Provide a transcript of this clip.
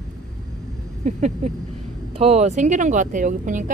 더 생기는 것 같아요. 여기 보니까.